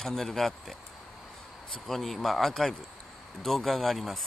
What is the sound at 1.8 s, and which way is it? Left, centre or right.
Speech, centre.